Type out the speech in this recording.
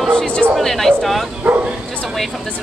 She's just really a nice dog, just away from this.